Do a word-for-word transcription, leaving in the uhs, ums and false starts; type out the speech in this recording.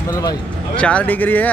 चार डिग्री है।